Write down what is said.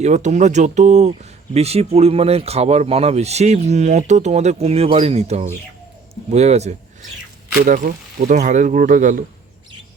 এবার তোমরা যত বেশি পরিমাণে খাবার বানাবে সেই মতো তোমাদের কমিয়ে বাড়িয়ে নিতে হবে, বোঝা গেছে? তো দেখো প্রথমে হাড়ের গুঁড়োটা গেল।